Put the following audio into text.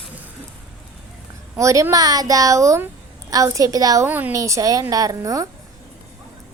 ഒരു മാതാവും ഔസേപ്പിതാവും ഉണ്ണീശോയും ഉണ്ടായിരുന്നു.